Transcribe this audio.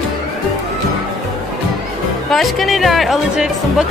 Başka neler alacaksın? Bak.